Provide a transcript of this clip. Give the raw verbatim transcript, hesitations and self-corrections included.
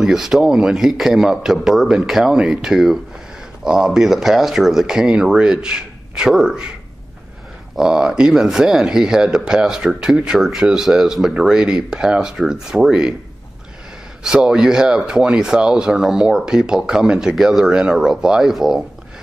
Stone, when he came up to Bourbon County to uh, be the pastor of the Cane Ridge Church, uh, even then he had to pastor two churches as McGrady pastored three. So you have twenty thousand or more people coming together in a revival.